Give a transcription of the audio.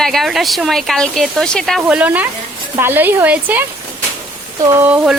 11টার সময় কালকে, তো সেটা হলো না, ভালোই হয়েছে। তো হলো।